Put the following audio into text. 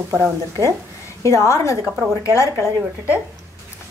சூப்பராக வந்திருக்கு. இது ஆறுனதுக்கப்புறம் ஒரு கிளறு கிளறி விட்டுட்டு.